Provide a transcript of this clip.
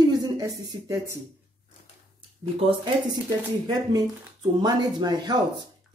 Using STC 30 because LTC 30 helped me to manage my health.